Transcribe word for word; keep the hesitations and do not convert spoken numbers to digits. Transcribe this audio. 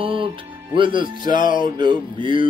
With the sound of music.